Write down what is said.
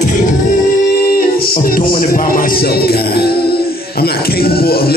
Capable of doing it by myself, God. I'm not capable of